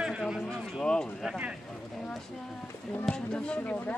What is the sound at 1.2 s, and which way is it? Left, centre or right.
Speech, centre.